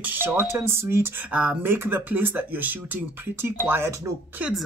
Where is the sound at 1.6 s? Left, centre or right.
Right.